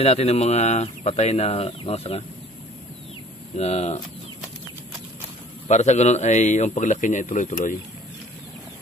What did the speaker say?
Natin ng mga patay na mga sanga na para sa ganun ay yung paglaki niya ay tuloy-tuloy.